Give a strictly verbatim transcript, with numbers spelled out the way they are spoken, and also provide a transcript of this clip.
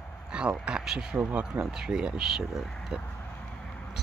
Out actually for a walk around three. I should have, but.